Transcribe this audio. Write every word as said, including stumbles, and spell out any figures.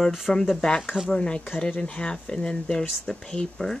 From the back cover, and I cut it in half, and then there's the paper.